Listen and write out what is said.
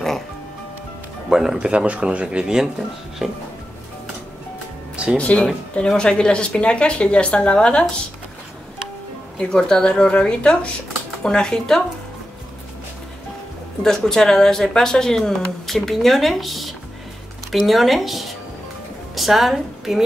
Venga. Bueno, empezamos con los ingredientes, ¿sí? Sí, sí, vale. Tenemos aquí las espinacas que ya están lavadas y cortadas los rabitos, un ajito, 2 cucharadas de pasas sin piñones, piñones, sal, pimienta.